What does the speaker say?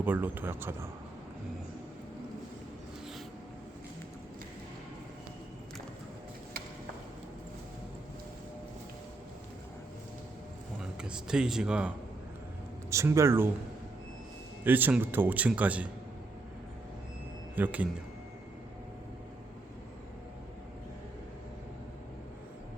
글로벌로 도약하다. 이렇게 스테이지가 층별로 1층부터 5층까지 이렇게 있네요.